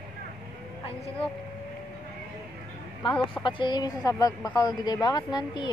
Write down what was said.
Apaan sih lo? Makhluk sekecil ini bisa bakal gede banget nanti.